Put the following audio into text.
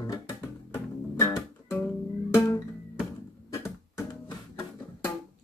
(no speech)